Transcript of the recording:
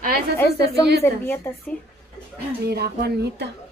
Ah, esas son servilletas, sí. Mira, Juanita.